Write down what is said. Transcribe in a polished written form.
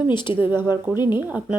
মিষ্টি দই ব্যবহার করিনি। আপনারা।